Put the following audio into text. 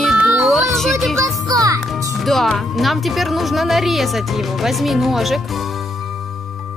Помидорчики. Да, нам теперь нужно нарезать его. Возьми ножик.